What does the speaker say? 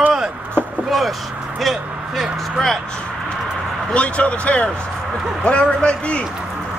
Run, push, hit, kick, scratch, pull each other's hairs, whatever it may be.